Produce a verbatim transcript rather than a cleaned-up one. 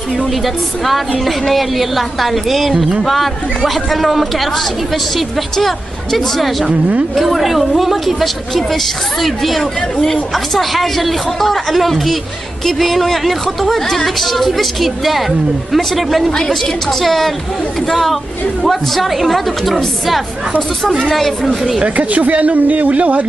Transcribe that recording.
الوليدات الصغار اللي حنايا اللي يلاه طالعين الكبار، واحد انه ما كيعرفش كيفاش تيذبح حتى حتى الدجاجة، كيوريوه هما كيفاش كيفاش خصو يديروا. وأكثر حاجة اللي خطورة انهم كي كيبينوا يعني الخطوات ديال داكشي كيفاش كيدار، مثلا بنادم كيفاش كيتقتل كذا. وهاد الجرائم هادو كثروا بزاف خصوصا هنايا في المغرب. كتشوفي انه ملي ولاو هاد.